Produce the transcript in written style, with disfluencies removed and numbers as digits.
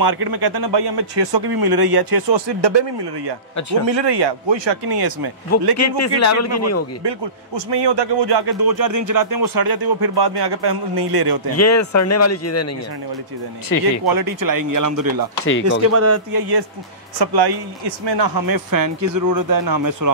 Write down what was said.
Market में कहते हैं ना भाई हमें 600 की भी मिल रही है, 680 डब्बे में मिल रही है। अच्छा। वो मिल रही है, कोई शक ही नहीं है इसमें। वो लेकिन वो इस लेवल की नहीं होगी। बिल्कुल, उसमें ये होता है कि वो जाके 2-4 दिन चलाते हैं, वो सड़ जाती है, वो फिर बाद में आके नहीं ले रहे होते हैं। ये सड़ने वाली चीजें नहीं है, सड़ने वाली चीजें नहीं, ये क्वालिटी चलाएंगी अल्हम्दुलिल्लाह। इसके बाद आती है ये सप्लाई, इसमें ना हमें फैन की जरूरत है ना हमें।